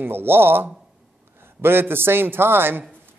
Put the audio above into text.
The law, but at the same time,